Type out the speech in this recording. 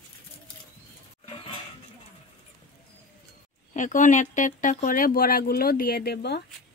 এখন একটা একটা করে বড়াগুলো দিয়ে দেব।